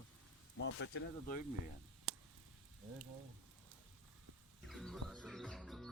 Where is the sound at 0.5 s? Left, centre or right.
Left.